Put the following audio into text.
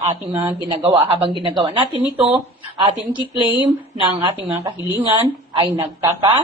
Ating mga ginagawa. Habang ginagawa natin ito, ating i-claim na ang ating mga kahilingan ay nagkaka.